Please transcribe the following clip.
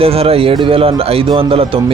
ధర 7,509.